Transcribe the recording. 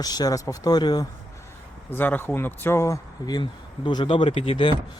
Ще раз повторюю, за рахунок цього він дуже добре підійде.